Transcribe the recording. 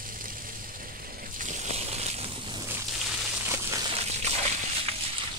(no speech)